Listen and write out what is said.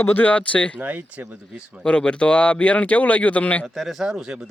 બધું આ જ છે? ના, ઈ જ છે બધું ભીષ્મ. બરોબર. તો આ બિયારણ કેવું લાગ્યું તમને? અત્યારે સારું છે બધું.